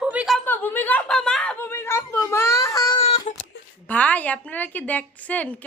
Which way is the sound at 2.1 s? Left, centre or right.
Left.